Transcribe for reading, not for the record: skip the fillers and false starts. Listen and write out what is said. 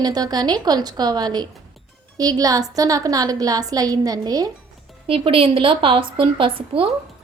కానీ కొలుచుకోవాలి. ఈ గ్లాస్తో నాకు 4 గ్లాసులు అయ్యిందండి. ఇప్పుడు ఇందులో పావు స్పూన్ పసుపు,